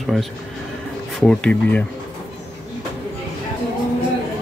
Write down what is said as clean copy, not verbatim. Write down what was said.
Size 4 TB है।